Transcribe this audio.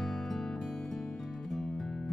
(no speech)